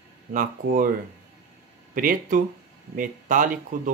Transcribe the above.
Na cor preto metálico.